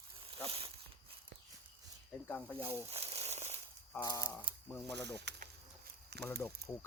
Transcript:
ครับ เป็นกลางพะเยา เมืองมรดก ภู